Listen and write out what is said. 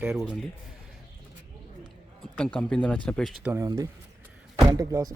Tyre కూడా ఉంది. మొత్తం కంపెనీలో నచ్చిన పేస్ట్తోనే ఉంది. Front glass.